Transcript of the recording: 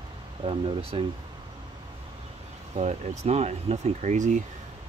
that I'm noticing, but it's not nothing crazy.